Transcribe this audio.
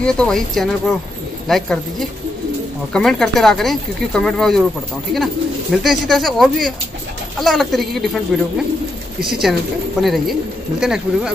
ये तो वही चैनल को लाइक कर दीजिए और कमेंट करते रहा करें, क्योंकि कमेंट में ज़रूर पढ़ता हूँ, ठीक है ना। मिलते हैं इसी तरह से और भी अलग अलग तरीके के डिफरेंट वीडियो में, इसी चैनल पे बने रहिए। मिलते हैं नेक्स्ट वीडियो में।